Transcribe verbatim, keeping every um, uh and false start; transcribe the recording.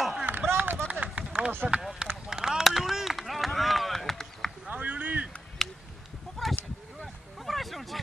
Браво, бате! Браво, Юли! Браво, Юли! Поправи се! Поправи се, момче!